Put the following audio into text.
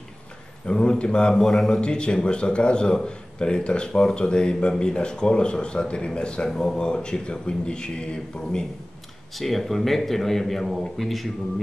E un'ultima buona notizia, in questo caso per il trasporto dei bambini a scuola sono stati rimessi a nuovo circa 15 pulmini. Sì, attualmente noi abbiamo 15 pulmini.